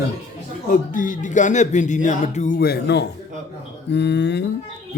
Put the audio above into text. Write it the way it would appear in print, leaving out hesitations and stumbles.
ဟုတ်ဒီကနဲ့ဘင်ဒီနဲ့မတူဘူးပဲနော်။อืม။